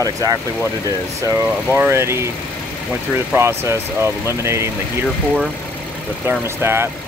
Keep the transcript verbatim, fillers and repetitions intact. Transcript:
Exactly what it is. So I've already went through the process of eliminating the heater core, the thermostat.